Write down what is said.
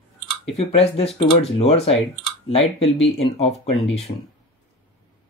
If you press this towards lower side, light will be in off condition.